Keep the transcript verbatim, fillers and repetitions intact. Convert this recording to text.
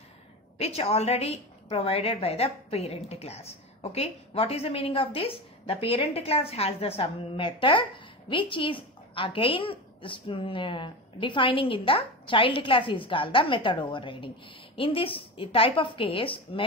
which already provided by the parent class. Okay, what is the meaning of this? The parent class has the some method which is again uh, defining in the child class is called the method overriding. In this type of case,